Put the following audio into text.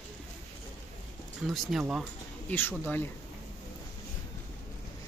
Ну, сняла. І що далі?